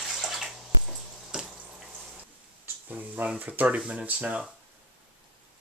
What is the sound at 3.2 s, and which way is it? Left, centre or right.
Speech, right.